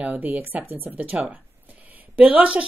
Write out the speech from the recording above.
The acceptance of the Torah. Berosh.